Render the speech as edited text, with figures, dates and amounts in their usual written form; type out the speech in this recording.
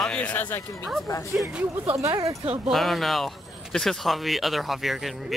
Javier says I can beat Sebastian. You with America, boy. I don't know. Just because other Javier can beat.